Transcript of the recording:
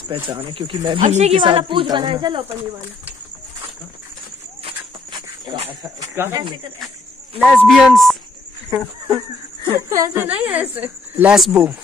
पहचान है, क्योंकि मैं भी अभिषेक ये वाला पूछ बनाए, चलो अपन ये वाला। लेस्बियंस। ऐसे नहीं, ऐसे। लेस्बो।